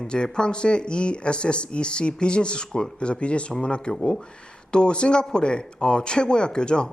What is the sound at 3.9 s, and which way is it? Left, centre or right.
Speech, centre.